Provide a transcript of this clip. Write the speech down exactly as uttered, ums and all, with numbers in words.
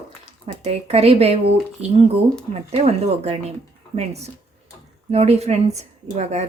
ಮತ್ತು ಕರಿಬೇವು, ಇಂಗು ಮತ್ತು ಒಂದು ಒಗ್ಗರಣೆ ಮೆಣಸು. ನೋಡಿ ಫ್ರೆಂಡ್ಸ್, ಇವಾಗ.